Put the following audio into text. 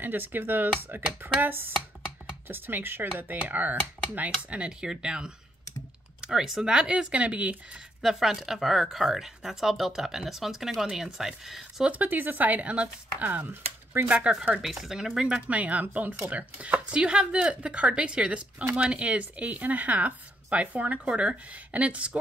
And just give those a good press just to make sure that they are nice and adhered down. All right, so that is gonna be the front of our card. That's all built up, and this one's gonna go on the inside. So let's put these aside and let's bring back our card bases. I'm gonna bring back my bone folder. So you have the card base here. This one is 8.5 by 4 1/4, and it's scored.